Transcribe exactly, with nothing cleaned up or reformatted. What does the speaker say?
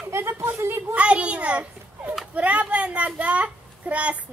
Это поза лягушки. Арина, правая нога красная.